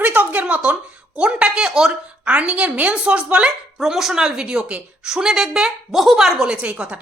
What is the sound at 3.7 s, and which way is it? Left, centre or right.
A woman's voice, centre.